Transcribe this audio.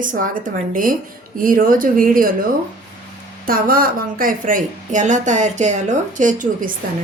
స్వాగతం అండి. ఈరోజు వీడియోలో తవా వంకాయ ఫ్రై ఎలా తయారు చేయాలో చేసి చూపిస్తాను.